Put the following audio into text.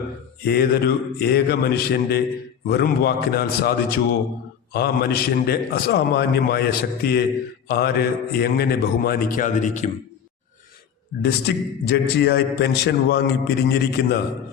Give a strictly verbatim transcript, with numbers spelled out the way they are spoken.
ഏതൊരു ഏക മനുഷ്യന്റെ വെറും വാക്കിനാൽ സാധിച്ചുവോ, ആ മനുഷ്യന്റെ അസാമാന്യമായ ശക്തിയെ ആര് എങ്ങനെ ബഹുമാനിക്കാതിരിക്കും? ഡിസ്ട്രിക്ട് ജഡ്ജിയായി പെൻഷൻ വാങ്ങി പിരിഞ്ഞിരിക്കുന്ന.